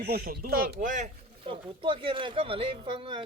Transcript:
Tos kuv tuaj kiag koj mam li.